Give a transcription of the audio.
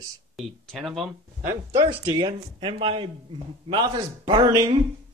10 of them. I'm thirsty and my mouth is burning.